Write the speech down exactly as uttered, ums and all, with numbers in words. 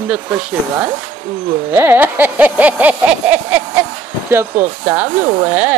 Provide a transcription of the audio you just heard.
Notre cheval, ouais. C'est un portable, ouais.